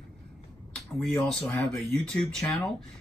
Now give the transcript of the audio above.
We also have a YouTube channel.